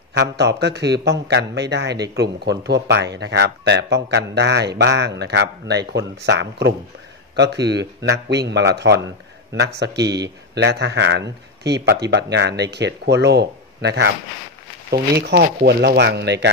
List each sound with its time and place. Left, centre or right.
0.1 s speech: right